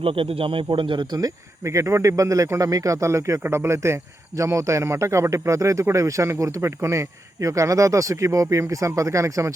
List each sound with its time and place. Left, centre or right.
0.7 s speech: right
1.2 s speech: right